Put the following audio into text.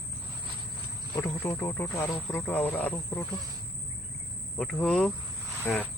ওঠো ওঠো ওঠো ওঠো ওঠো, আরো উপরে ওঠো, আবার আরো উপরে ওঠো, ওঠো। হ্যাঁ।